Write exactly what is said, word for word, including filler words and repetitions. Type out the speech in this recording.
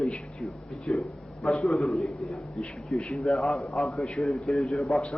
İş bitiyor. Bitiyor. Başka öldürmeyecektin yani. İş bitiyor. Şimdi ben An- Ankara şöyle bir televizyona baksam.